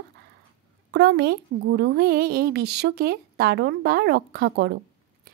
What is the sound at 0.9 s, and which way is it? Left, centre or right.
A woman's voice, right.